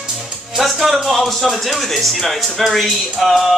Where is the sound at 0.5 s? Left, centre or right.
Centre.